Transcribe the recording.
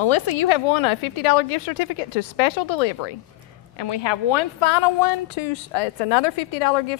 Melissa, you have won a $50 gift certificate to Special Delivery. And we have one final one to, it's another $50 gift